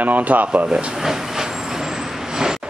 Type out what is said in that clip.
On top of it.